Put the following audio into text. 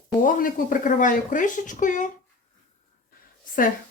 Вогнику прикриваю кришечкою. Все.